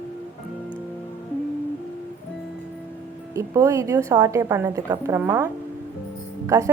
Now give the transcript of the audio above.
இப்போது இதையும் சாட்டே பண்ணதுக்கப்புறமா.